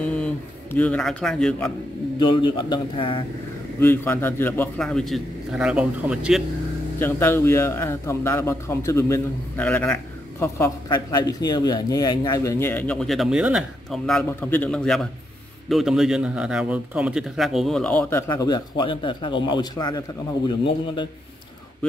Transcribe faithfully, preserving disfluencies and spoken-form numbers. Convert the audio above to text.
យើងរ៉ាវខ្លះយើងអត់យល់ យើងអត់ដឹងថាវាគ្រាន់តែជារបស់ខ្លះ វាជាថារបស់ធម្មជាតិចឹងទៅ វាធម្មតារបស់ធម្មជាតិវាមានលក្ខណៈខុសខុសប្លែកប្លែកពីគ្នា វាញ៉ៃញ៉ៃ វាញ៉ៃញុក វាចេះតែមានណា។ ធម្មតារបស់ធម្មជាតិយើងដឹងស្រាប់ ដូចតំណយើងថាធម្មជាតិខ្លះក៏វាល្អ តែខ្លះក៏វាអាក្រក់ចឹងតែខ្លះក៏មកវាឆ្លាត ខ្លះក៏មកវាល្ងងចឹងទៅ។